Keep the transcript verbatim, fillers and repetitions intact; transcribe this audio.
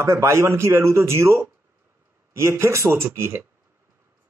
पे Y one की value तो जीरो ये फिक्स हो चुकी है।